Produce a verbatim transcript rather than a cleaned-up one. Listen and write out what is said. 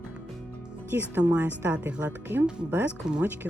Тісто має стати гладким, без комочків.